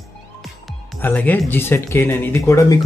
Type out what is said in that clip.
అలాగే GSET K9 ఇది కూడా మీకు.